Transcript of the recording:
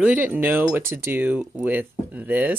Really didn't know what to do with this.